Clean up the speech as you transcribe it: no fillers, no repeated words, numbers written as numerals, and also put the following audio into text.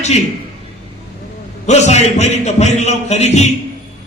விவசாயிகள் பயிரிட்ட பயிரெல்லாம் கருகி.